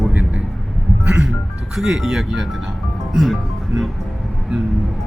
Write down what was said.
모르겠네. 더 크게 이야기해야 되나?